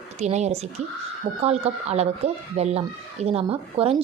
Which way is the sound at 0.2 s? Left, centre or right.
Right.